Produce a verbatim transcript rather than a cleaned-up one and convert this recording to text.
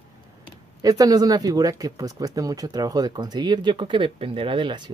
Esta no es una figura que pues cueste mucho trabajo de conseguir, yo creo que dependerá de la ciudad.